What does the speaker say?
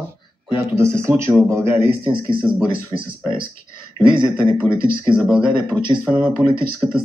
Която да се случи в България истински с Борисов и с Пеевски. Визията ни политически за България е прочистване на политическата